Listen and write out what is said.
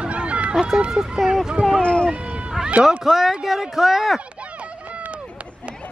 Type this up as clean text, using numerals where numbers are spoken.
Watch out, Sister Claire. Go, Claire! Get it, Claire!